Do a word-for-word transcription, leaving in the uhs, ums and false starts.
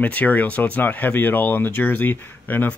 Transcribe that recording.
Material, so it's not heavy at all on the jersey. And of